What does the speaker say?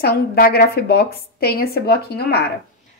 Da Graphbox tem esse bloquinho Mara.